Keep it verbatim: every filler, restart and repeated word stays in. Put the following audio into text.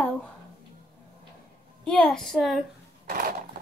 Yeah, so.